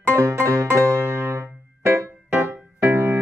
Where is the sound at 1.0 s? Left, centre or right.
Right.